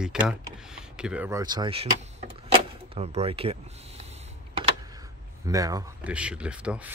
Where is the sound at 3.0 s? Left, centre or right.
Right.